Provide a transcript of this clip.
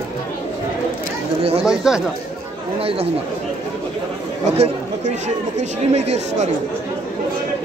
والله هنا. ونايضه هنا. ما كاينش اللي ما يدير الصباريو.